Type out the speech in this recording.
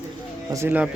Lasi la.